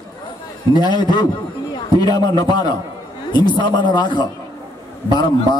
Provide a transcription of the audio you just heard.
न्याय देऊ, पीडामा नपार, हिंसामा नराख। बारम्बार।